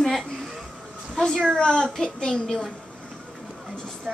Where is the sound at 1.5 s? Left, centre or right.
Centre.